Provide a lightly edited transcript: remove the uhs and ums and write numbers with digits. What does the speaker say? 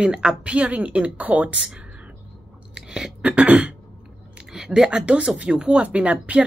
Been appearing in court. There are those of you who have been appearing.